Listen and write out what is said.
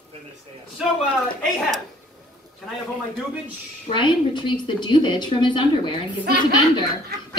So, Ahab, can I have all my dubage? Brian retrieves the dubage from his underwear and gives it to Bender.